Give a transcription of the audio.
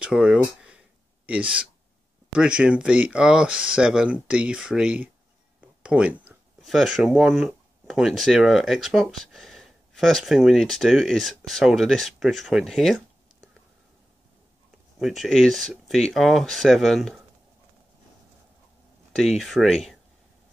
Tutorial is bridging the R7 D3 point, version 1.0 Xbox. First thing we need to do is solder this bridge point here, which is the R7 D3.